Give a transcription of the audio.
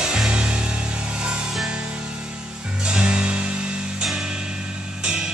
(no speech)